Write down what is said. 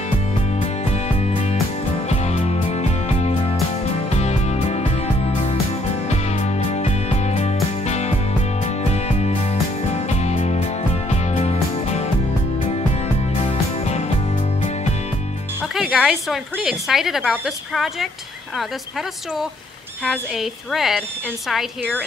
Okay guys, so I'm pretty excited about this project. This pedestal has a thread inside here.